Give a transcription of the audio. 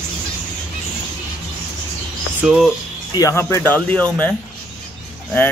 सो यहाँ पे डाल दिया हूँ मैं।